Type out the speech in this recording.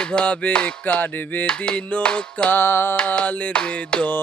এভাবে কাটবে দিন কাল রে।